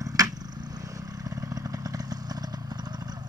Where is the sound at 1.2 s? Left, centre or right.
Right.